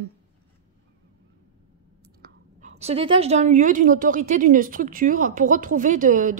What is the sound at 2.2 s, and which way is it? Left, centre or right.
Speech, right.